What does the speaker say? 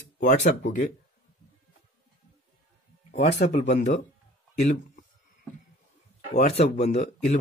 ವಾಟ್ಸಪ್ಗೆ ಹೋಗಿ, ವಾಟ್ಸಪ್ಪಲ್ಲಿ ಬಂದು ಇಲ್ಲಿ ವಾಟ್ಸಪ್ ಬಂದು ಇಲ್ಲಿ.